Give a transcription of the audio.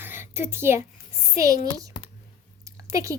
Тут є синій, такий.